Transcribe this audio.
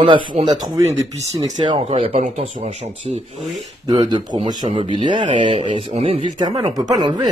On a trouvé des piscines extérieures encore il n'y a pas longtemps sur un chantier de promotion immobilière et on est une ville thermale, on peut pas l'enlever.